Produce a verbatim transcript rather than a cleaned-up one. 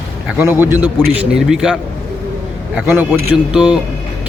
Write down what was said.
এখনও পর্যন্ত পুলিশ নির্বিকার, এখনও পর্যন্ত।